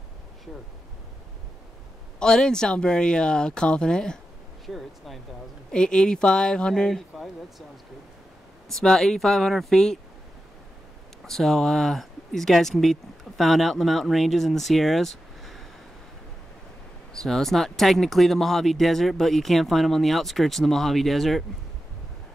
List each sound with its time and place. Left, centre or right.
2.1 s speech: centre
4.6 s speech: centre
5.7 s speech: centre
8.6 s speech: centre
11.2 s speech: centre
17.1 s speech: centre